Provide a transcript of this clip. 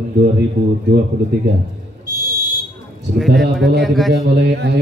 2023. Sementara bola dipegang oleh.